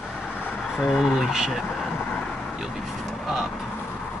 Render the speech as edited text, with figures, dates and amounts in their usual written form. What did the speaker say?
Holy shit, man. You'll be up.